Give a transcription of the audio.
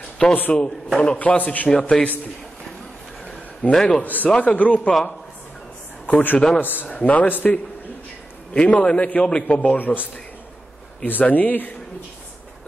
To su ono klasični ateisti. Nego svaka grupa koju ću danas navesti imala je neki oblik pobožnosti. I za njih